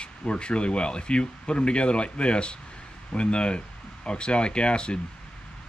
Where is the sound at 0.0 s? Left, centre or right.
Left.